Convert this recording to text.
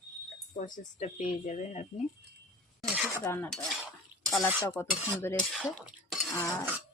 প্রসেসটা পেয়ে যাবেন আপনি। রান্নাটা কালারটা কত সুন্দর এসছে। আর।